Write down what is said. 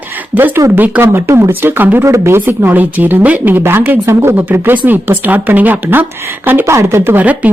Just ஒரு BCom மட்டும் முடிச்சுட்டு கம்ப்யூட்டரோட பேசிக் நாலேஜ் இருந்து நீங்க பேங்க் எக்ஸாமுக்கு உங்க ப்ரிப்பரேஷன் இப்ப ஸ்டார்ட் பண்ணீங்க அப்படின்னா கண்டிப்பா அடுத்தடுத்து வர.